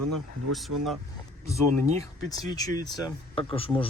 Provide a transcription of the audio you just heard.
Ось вона. Зони ніг підсвічується. Також можна.